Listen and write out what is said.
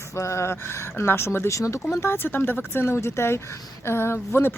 Нашу медичну документацію, там, де вакцини у дітей. Вони